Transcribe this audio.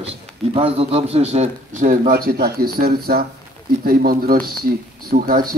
I bardzo dobrze, że macie takie serca i tej mądrości słuchacie.